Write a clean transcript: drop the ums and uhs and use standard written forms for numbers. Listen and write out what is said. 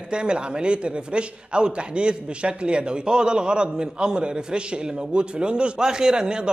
تعمل عملية ال refresh أو التحديث بشكل يدوي. فهو ده الغرض من أمر refresh اللي موجود في الويندوز. وأخيرا نقدر.